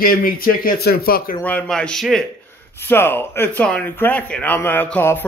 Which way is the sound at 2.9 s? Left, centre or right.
Left.